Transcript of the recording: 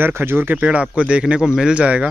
इधर खजूर के पेड़ आपको देखने को मिल जाएगा।